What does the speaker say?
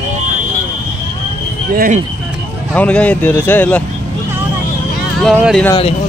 आउनु कहाँ यति धेरै छ है। ल ल अगाडि अगाडि।